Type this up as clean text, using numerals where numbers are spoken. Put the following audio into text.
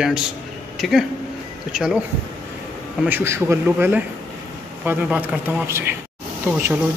Gents, ठीक है। तो चलो अब मैं शुशु कर लूँ पहले, बाद में बात करता हूँ आपसे। तो चलो।